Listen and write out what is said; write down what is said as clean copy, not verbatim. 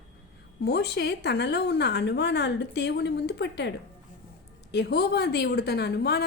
మోషే తనలో ఉన్న అనుమానాలను దేవుని ముందు పెట్టాడు. యెహోవా దేవుడు తన అనుమానాలు.